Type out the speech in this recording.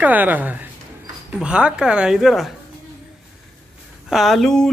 कहाँ रहा है, भाग कहाँ रहा है, इधर आ। आलू।